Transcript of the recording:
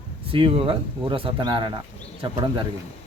సిఇఓగా ఊర సత్యనారాయణ చెప్పడం జరిగింది.